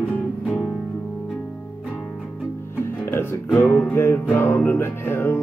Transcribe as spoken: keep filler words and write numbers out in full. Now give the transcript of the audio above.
As the girl gazed round in the end.